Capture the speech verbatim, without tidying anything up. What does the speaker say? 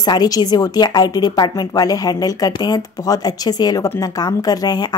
सारी चीज़ें होती है I T department वाले हैंडल करते हैं। तो बहुत अच्छे से ये लोग अपना काम कर रहे हैं।